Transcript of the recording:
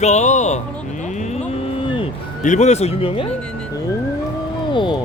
일본에서 유명해? 네네네. 오.